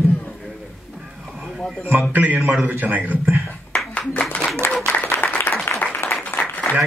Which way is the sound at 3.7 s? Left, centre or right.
Centre.